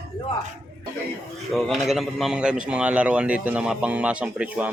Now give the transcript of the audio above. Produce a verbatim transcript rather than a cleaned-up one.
So kung naghanap naman kayo sa mga laruan dito na mga pangmasang presyo.